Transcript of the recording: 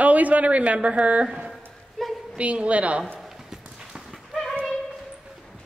Always want to remember her being little.